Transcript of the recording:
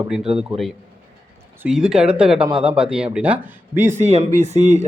அப்படின்றது குறையும். ஸோ இதுக்கு அடுத்த கட்டமாக தான் பார்த்தீங்க அப்படின்னா பிசி, எம்பிசி,